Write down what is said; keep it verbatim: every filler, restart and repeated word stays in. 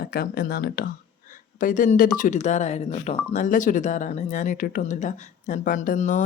ആക്കാം എന്നാണ് കേട്ടോ. അപ്പോൾ ഇതെന്റെ ഒരു ചുരിദാറായിരുന്നു കേട്ടോ. നല്ല ചുരിദാറാണ്, ഞാൻ ഇട്ടിട്ടൊന്നുമില്ല. ഞാൻ പണ്ടെന്നോ.